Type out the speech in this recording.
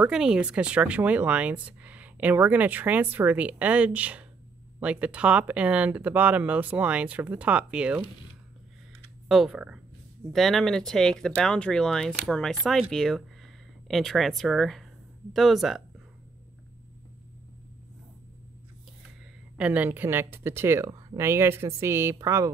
We're going to use construction weight lines, and we're going to transfer the edge, like the top and the bottommost lines from the top view, over. Then I'm going to take the boundary lines for my side view and transfer those up, and then connect the two. Now you guys can see probably